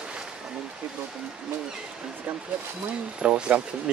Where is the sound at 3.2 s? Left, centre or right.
Right.